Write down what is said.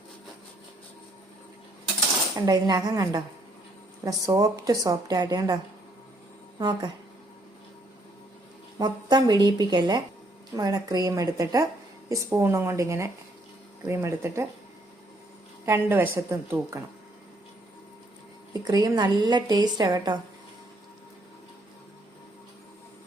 കണ്ടോ, ഇതിനകം കണ്ടോ, നല്ല സോഫ്റ്റ് സോഫ്റ്റായിട്ട് കണ്ടോ. നോക്ക്, മൊത്തം വിടിയിപ്പിക്കല്ലേ. നമ്മുടെ ക്രീം എടുത്തിട്ട് ഈ സ്പൂണും കൊണ്ടിങ്ങനെ ക്രീം എടുത്തിട്ട് രണ്ട് വശത്തും തൂക്കണം. ഈ ക്രീം നല്ല ടേസ്റ്റാണ് കേട്ടോ.